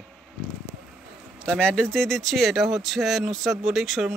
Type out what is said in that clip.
তো আমি অ্যাড্রেস দিয়ে দিচ্ছি, এটা হচ্ছে নুসরাত বুটিক, শোরুম।